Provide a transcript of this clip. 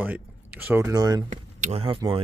My soldering iron, I have my